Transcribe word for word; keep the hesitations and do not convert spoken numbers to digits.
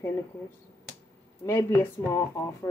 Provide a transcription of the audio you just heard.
Pentacles. Maybe a small offer.